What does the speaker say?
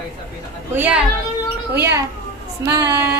Kuya, kuya, smile.